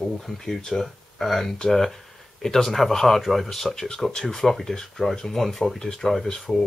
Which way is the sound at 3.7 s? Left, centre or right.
Centre.